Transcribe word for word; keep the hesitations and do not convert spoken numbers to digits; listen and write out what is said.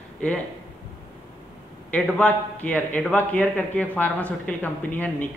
ये एडवा care एडवा care करके एक फार्मास्यूटिकल कंपनी है।